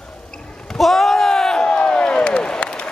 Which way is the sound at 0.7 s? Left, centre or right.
Centre.